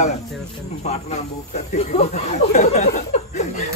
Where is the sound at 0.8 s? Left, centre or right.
Left.